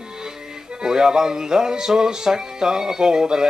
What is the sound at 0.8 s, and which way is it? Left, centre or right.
Music, centre.